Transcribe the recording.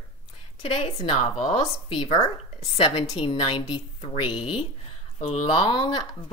Today's novels, Fever, 1793, Long